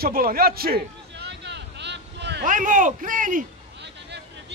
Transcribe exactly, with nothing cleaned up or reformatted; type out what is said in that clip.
Bolan, jače! Ajmo, kreni!